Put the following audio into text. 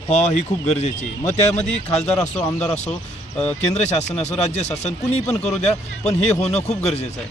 व्हावा ही खूप गरजेची आहे. मग त्यामध्ये खासदार असो, आमदार असो, केंद्र शासन असो, राज्य शासन, कुणी पण करू द्या, पण हे होणं खूप गरजेचं आहे.